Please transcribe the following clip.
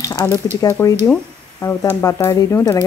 আলু পিটিকা কৰি দিওঁ আৰু তাত বাটাৰ দি দিওঁ, তেনেকৈ।